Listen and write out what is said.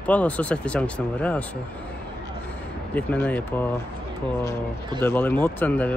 Og så sette sjansene våre, og så litt mer nøye på dødball imot enn det vi.